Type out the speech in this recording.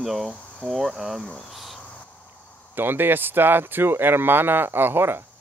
Por años. ¿Dónde está tu hermana ahora?